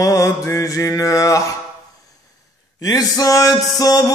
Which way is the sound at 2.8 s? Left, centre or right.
Left.